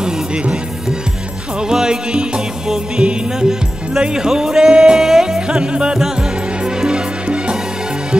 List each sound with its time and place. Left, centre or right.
0.0 s music: centre